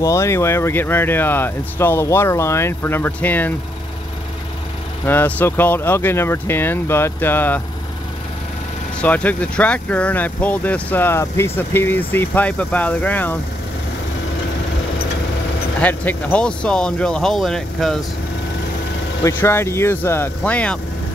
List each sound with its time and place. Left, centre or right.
0.0 s speech: centre
5.0 s speech: centre
9.0 s speech: centre
15.8 s speech: centre
19.2 s speech: centre